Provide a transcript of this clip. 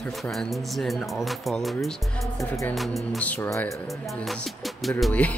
Her friends and all her followers, and freaking Soraya is literally.